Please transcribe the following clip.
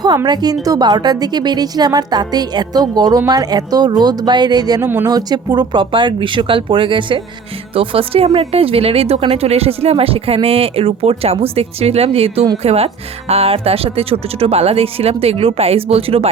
আমরা কিন্তু 12টার দিকে বেরিয়েছিলাম, আর তাতেই এত গরম আর এত রোদ বাইরে যেন মনে হচ্ছে পুরো প্রপার গ্রীষ্মকাল পড়ে গেছে। তো ফার্স্টে আমরা একটা জুয়েলারির দোকানে চলে এসেছিলাম, আর সেখানে রূপোর চামচ দেখছিলাম, যেহেতু মুখে ভাত, আর তার সাথে ছোট ছোট বালা দেখছিলাম। তো এগুলোর প্রাইস বলছিল।